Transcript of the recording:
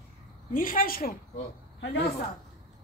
نیخش کن. حالا.